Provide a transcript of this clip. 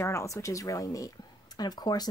Journals, which is really neat. And of course,